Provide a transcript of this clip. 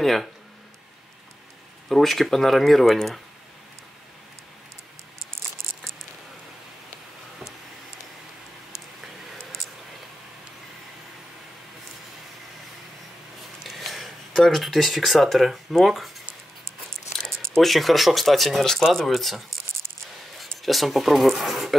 Ручки панорамирования. Также тут есть фиксаторы ног. Очень хорошо, кстати, они раскладываются. Сейчас вам попробую.